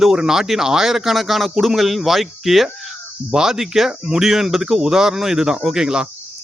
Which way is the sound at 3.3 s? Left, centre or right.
Centre.